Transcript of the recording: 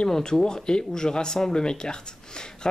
Mon tour et où je rassemble mes cartes.